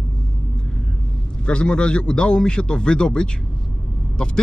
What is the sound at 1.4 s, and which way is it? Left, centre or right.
Speech, centre.